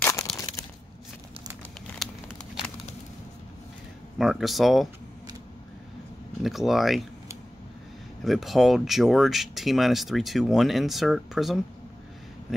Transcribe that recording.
Marc Gasol. Nikolai. Have a Paul George T-321 insert prism. And